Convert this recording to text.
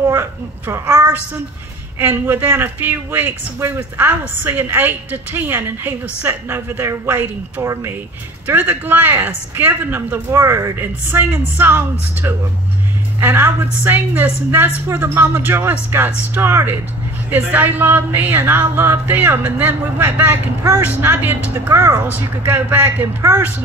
For arson, and within a few weeks, I was seeing 8 to 10, and he was sitting over there waiting for me through the glass, giving them the word and singing songs to them. And I would sing this, and that's where the Mama Joyce got started, is they loved me and I loved them. And then we went back in person. I did to the girls. You could go back in person.